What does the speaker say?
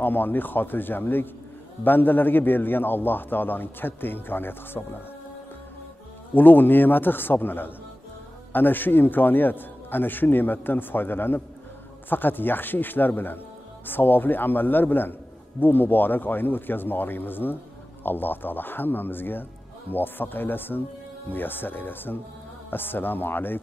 Omonlik, xotirjamlik bandalarga berilgan Alloh taoloning katta imkoniyati hisoblanadi. Ulug' ne'mati hisoblanadi. Ana shu imkoniyat, ana shu ne'matdan foydalanib, faqat yaxshi ishlar bilan, savobli amallar bilan bu muborak oyni o'tkazmoqligimizni Alloh taolo hammamizga muvaffaq aylasin, muyassar aylasin. Assalomu alaykum.